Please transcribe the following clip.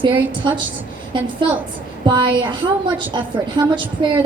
Very touched and felt by how much effort, how much prayer.